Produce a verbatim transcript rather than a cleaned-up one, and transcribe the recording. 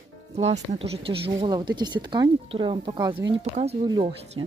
Классная, тоже тяжелая. Вот эти все ткани, которые я вам показываю, я не показываю легкие.